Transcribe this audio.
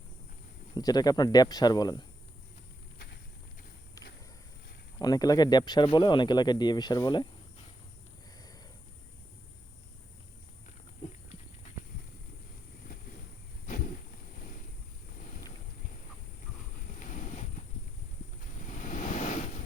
যেটাকে আপনার ড্যাপ সার বলেন। অনেক এলাকায় ড্যাপ সার বলে, অনেক এলাকায় ডিএপি সার বলে।